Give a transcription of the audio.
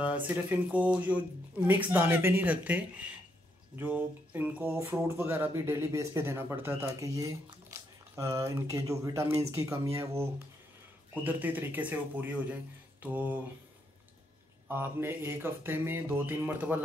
सिर्फ इनको जो मिक्स दाने पे नहीं रखते, जो इनको फ्रूट वगैरह भी डेली बेस पे देना पड़ता है ताकि ये इनके जो विटामिन्स की कमी है वो कुदरती तरीके से वो पूरी हो जाए। तो आपने एक हफ़्ते में 2-3 मरतबा।